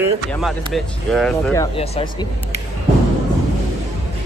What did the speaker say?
Yeah, I'm out this bitch. No Yeah, sir. cap. Yeah, Sarsky.